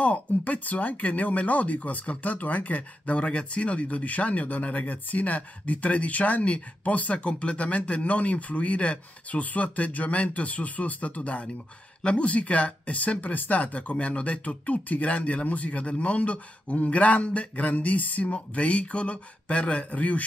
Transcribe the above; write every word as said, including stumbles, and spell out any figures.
Un pezzo anche neomelodico, ascoltato anche da un ragazzino di dodici anni o da una ragazzina di tredici anni, possa completamente non influire sul suo atteggiamento e sul suo stato d'animo. La musica è sempre stata, come hanno detto tutti i grandi della musica del mondo, un grande, grandissimo veicolo per riuscire